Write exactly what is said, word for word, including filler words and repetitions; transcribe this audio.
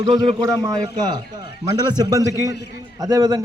రోజులు కూడా మా యొక్క మండల సిబ్బందికి, అదేవిధంగా.